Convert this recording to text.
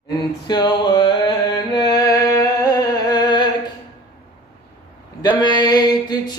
انت وينك؟ دمعي.